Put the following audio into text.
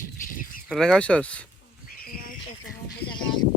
খাওয়াইছস?